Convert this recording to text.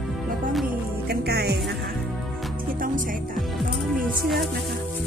แล้วก็มีกรรไกรนะคะ ที่ต้องใช้ตัดแล้วก็มีเชือกนะคะ